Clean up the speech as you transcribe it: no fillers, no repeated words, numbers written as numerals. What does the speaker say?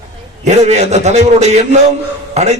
எனவே அந்த தலைவருடைய எண்ணம் அனைத்து.